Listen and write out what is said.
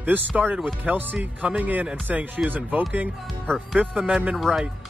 This started with Kelsey coming in and saying she is invoking her Fifth Amendment right.